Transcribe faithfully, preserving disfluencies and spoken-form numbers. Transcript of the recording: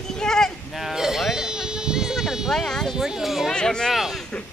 Yet? No. What? It's not gonna play. Is it working yet? What now?